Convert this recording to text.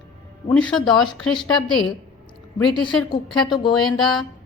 1910 খ্রিস্টাব্দে ব্রিটিশের কুখ্যাত গোয়েন্দা।